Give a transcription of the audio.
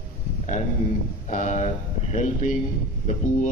And helping the poor.